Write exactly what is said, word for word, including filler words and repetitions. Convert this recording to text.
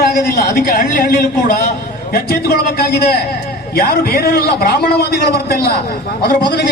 ಆಗೋದಿಲ್ಲ. ಅದಕ್ಕೆ ಹಳ್ಳಿ ಹಳ್ಳಿಲೂ ಕೂಡ ಎಚ್ಚೆತ್ತುಕೊಳ್ಬೇಕಾಗಿದೆ. ಯಾರು ಬೇರೆಯವರಲ್ಲ, ಬ್ರಾಹ್ಮಣವಾದಿಗಳು ಬರ್ತಿಲ್ಲ. ಅದ್ರ ಬದಲಿಗೆ.